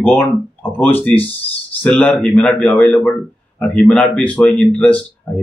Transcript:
Go and approach the seller, he may not be available and he may not be showing interest.